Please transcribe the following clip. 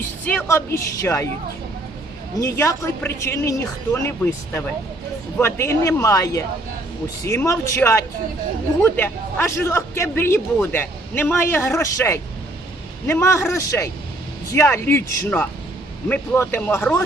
Всі обіщають. Ніякої причини ніхто не виставить. Води немає. Усі мовчать. Буде, аж в октябрі буде. Немає грошей. Нема грошей. Я лично, ми платимо гроші.